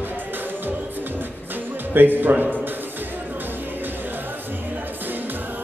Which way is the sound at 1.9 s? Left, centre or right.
Right.